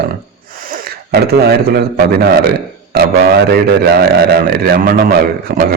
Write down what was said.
അടുത്തത് 1916 അപാരയുടെ ആരാണ്? രമണ മഹർഷി.